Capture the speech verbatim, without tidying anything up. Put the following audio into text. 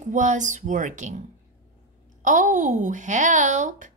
Was working. Oh, help!